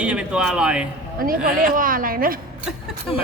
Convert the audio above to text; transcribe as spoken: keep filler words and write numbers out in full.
นี่จะเป็นตัวอร่อย อันนี้เขาเรียกว่าอะไรนะ